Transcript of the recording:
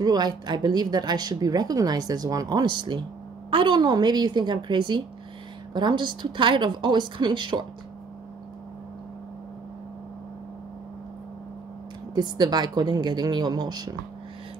I believe that I should be recognized as one, honestly. I don't know, maybe you think I'm crazy, but I'm just too tired of always coming short. This the Vicodin getting me emotional.